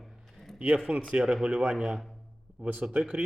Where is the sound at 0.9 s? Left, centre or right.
Right.